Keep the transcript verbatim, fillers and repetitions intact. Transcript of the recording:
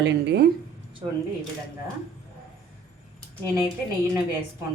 చూడండి, ఈ విధంగా నేనైతే నెయ్యిని వేసుకుంటాను.